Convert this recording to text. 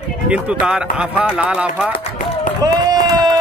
কিন্তু তার আভা, লাল আভা।